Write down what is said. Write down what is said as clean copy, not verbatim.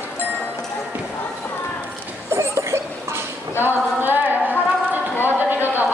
난 오늘 할아버지 도와드리려다가.